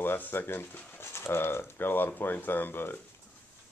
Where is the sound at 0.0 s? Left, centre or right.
Left.